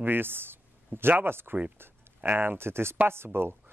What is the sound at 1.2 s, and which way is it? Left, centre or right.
Speech, right.